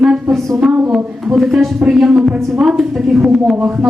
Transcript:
Медперсоналу буде теж приємно працювати в таких умовах.